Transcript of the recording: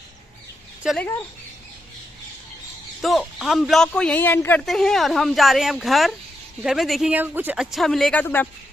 चले घर। तो हम ब्लॉग को यहीं एंड करते हैं और हम जा रहे हैं अब घर। घर में देखेंगे अगर कुछ अच्छा मिलेगा तो मैं।